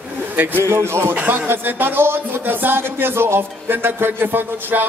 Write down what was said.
Explosion und Punkrock nennt man uns und das sagen wir so oft, denn dann könnt ihr von uns schwärmen.